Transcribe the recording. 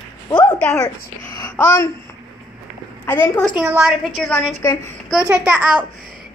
Whoa, that hurts. I've been posting a lot of pictures on Instagram. Go check that out.